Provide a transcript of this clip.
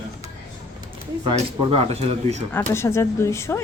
Price পড়বে 28,200। 28,200।